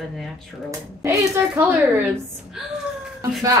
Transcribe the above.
Natural. Hey, it's our colors. Fun fact.